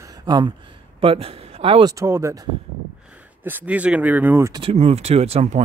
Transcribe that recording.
But I was told that these are going to be removed to at some point.